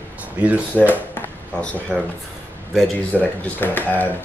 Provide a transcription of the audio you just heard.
So these are set. I also have veggies that I can just kind of add.